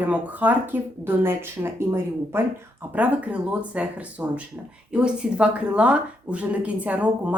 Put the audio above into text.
Харків, Донеччина і Маріуполь, а праве крило – це Херсонщина. І ось ці два крила вже до кінця року.